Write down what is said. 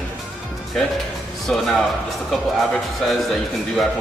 Okay, so now just a couple ab exercises that you can do at home.